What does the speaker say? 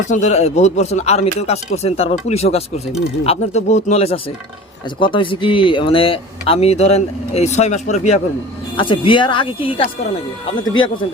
বহুত বছর আর্মিতেও কাজ করছেন, তারপর পুলিশেও কাজ করছেন, আপনার তো বহুত নলেজ আছে। আচ্ছা, কথা হয়েছে কি, মানে আমি ধরেন এই 6 মাস পরে বিয়া করবো। আচ্ছা, বিয়ার আগে কি কি কাজ করা নাকি? আপনি তো বিয়া করছেন।